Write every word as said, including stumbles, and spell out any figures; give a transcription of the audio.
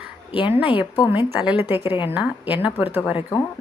எண்ணெய் எப்போவுமே தலையில் தேய்க்கிற எண்ணெய் என்னை பொறுத்த வரைக்கும்.